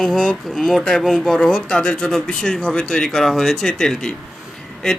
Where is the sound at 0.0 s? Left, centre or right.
Centre.